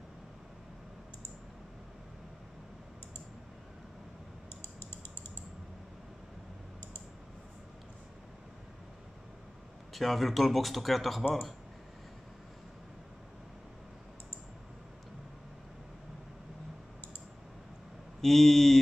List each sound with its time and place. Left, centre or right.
4.6 s typing: left
9.9 s speech: centre
18.2 s speech: centre